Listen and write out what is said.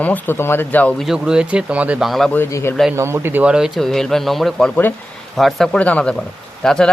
সমস্ত তোমাদের যা অভিযোগ রয়েছে, তোমাদের বাংলা বইয়ে যে হেল্পলাইন নম্বরটি দেওয়া রয়েছে, ওই হেল্পলাইন নম্বরে কল করে হোয়াটসঅ্যাপ করে জানাতে পারো। তাছাড়া।